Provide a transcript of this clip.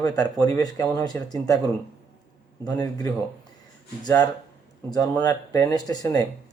তার পরিবেশ কেমন হবে সেটা চিন্তা করুন। ধনীর গৃহ, যার জন্মনা ট্রেন স্টেশনে।